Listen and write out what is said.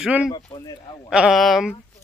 Jun.